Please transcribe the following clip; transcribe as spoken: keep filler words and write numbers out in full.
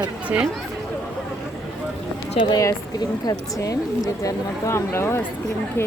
খাচ্ছে, সবাই আইসক্রিম খাচ্ছে যে যার মতো, আমরাও আইসক্রিম খেয়ে।